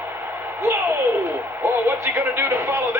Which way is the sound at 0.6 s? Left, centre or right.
Right.